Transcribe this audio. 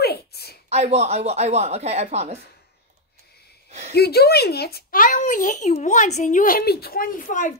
It. I won't, okay? I promise. You're doing it. I only hit you once and you hit me 25